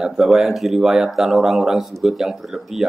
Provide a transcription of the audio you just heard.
Bahwa yang diriwayatkan orang-orang zuhud yang berlebihan.